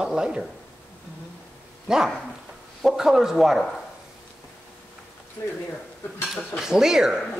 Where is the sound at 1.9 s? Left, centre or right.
Centre.